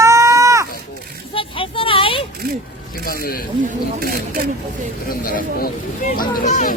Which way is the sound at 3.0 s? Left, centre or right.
Left.